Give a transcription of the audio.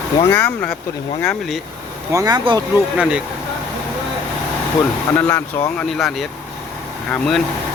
หัวงามนะครับ ตัวนี้หัวงามอีหลีหัวงามก็ลูกนั่นอีก คุณอันนั้น1.2 ล้านอันนี้1,150,000